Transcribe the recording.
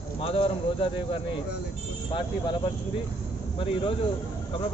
మాధవరం రోజాదేవి గారిని పార్టీ బలపరిచింది. మరి ఈరోజు కమల.